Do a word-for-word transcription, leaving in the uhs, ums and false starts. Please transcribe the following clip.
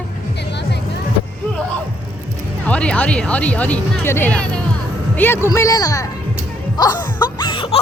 เอาดิ เอาดิ เอาดิ เอาดิเชื่อเด็ดอ่ะ ไอ้เหี้ยกูไม่เล่นหรอกอะ โอ้